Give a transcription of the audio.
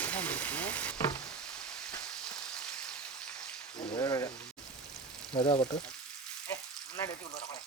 மெதுவாக கொட்டு.